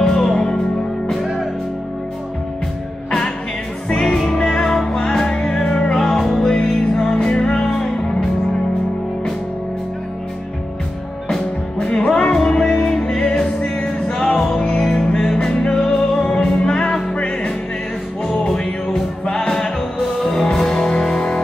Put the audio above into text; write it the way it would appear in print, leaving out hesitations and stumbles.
I can see now why you're always on your own. When loneliness is all you've ever known, my friend, this war you'll fight alone.